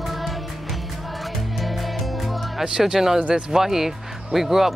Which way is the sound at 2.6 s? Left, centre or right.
Right.